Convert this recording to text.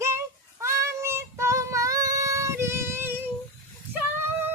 আমি তোমারি।